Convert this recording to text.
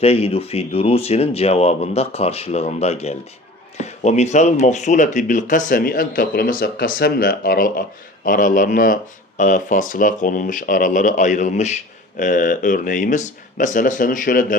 Fi durusinin cevabında, karşılığında geldi. Ve misalul mafsuleti bil kasemi en tekule, mesela kasemle aralarına fasıla konulmuş, araları ayrılmış örneğimiz. Mesela senin şöyle.